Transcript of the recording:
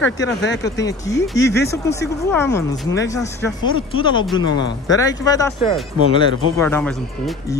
Carteira velha que eu tenho aqui e ver se eu consigo voar, mano. Os moleques já foram tudo, olha lá o Brunão lá. Pera aí que vai dar certo. Bom, galera, eu vou guardar mais um pouco e